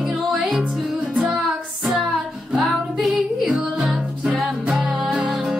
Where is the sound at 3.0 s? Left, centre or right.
Centre.